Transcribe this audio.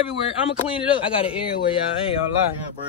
Everywhere. I'ma clean it up. I got it everywhere, y'all. I ain't gonna lie.